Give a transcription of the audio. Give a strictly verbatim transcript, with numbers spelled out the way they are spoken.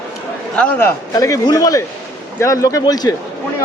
আলাদা। তাহলে কি ভুল বলে যারা লোকে বলছে?